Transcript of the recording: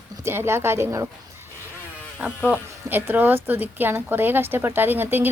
എല്ലാ കാര്യങ്ങളും. അപ്പോൾ എത്രയോ സ്തുതിക്കുകയാണ്. കുറേ കഷ്ടപ്പെട്ടാൽ ഇങ്ങനത്തെങ്കിലും.